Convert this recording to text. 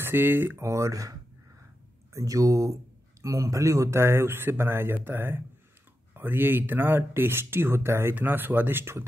से और जो मूंगफली होता है उससे बनाया जाता है। और ये इतना टेस्टी होता है, इतना स्वादिष्ट होता।